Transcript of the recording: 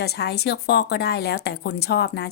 จะใช้เชือกฟอกก็ได้แล้วแต่คนชอบนะ